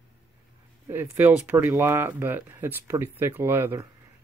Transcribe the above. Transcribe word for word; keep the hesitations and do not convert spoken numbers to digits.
It feels pretty light, but it's pretty thick leather.